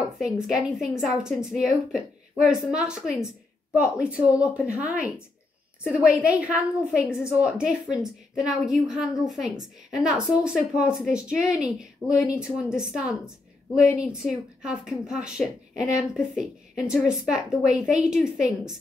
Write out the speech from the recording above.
Things, getting things out into the open. Whereas the masculines bottle it all up and hide. So the way they handle things is a lot different than how you handle things. And that's also part of this journey, learning to understand, learning to have compassion and empathy and to respect the way they do things.